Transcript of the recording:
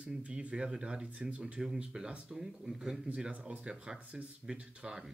Wie wäre da die Zins- und Tilgungsbelastung und könnten Sie das aus der Praxis mittragen?